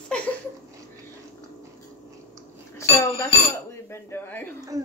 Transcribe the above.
So that's what we've been doing.